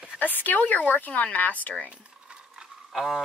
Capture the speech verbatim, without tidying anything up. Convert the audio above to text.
A skill you're working on mastering. Um.